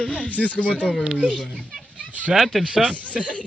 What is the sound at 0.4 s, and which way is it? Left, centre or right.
Speech, left.